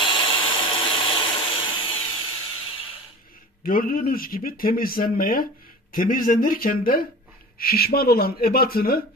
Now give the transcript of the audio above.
Gördüğünüz gibi temizlenirken de şişman olan ebatını